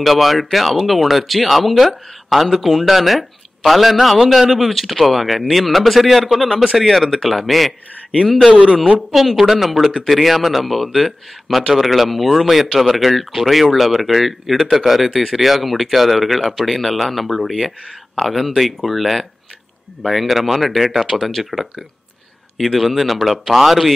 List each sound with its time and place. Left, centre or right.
0.0 s speech: centre
6.5 s speech: right
6.8 s speech: centre
8.5 s a man's voice: right
9.1 s speech: centre